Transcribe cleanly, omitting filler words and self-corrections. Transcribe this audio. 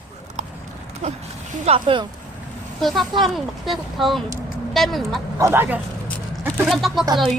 진짜 그 사탕 막대사탕 때문 맛? 어, 맞아. 진짜 딱딱하다.